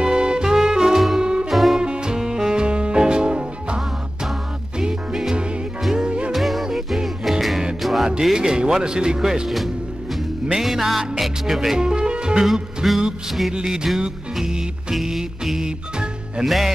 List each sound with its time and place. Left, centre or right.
0.0 s music: centre
1.2 s music: centre
1.5 s music: centre
1.8 s music: centre
6.0 s music: right
6.3 s music: centre
8.1 s speech: centre
10.5 s music: centre
11.8 s music: centre
12.8 s music: centre
13.5 s speech: centre
14.4 s music: centre
16.4 s music: centre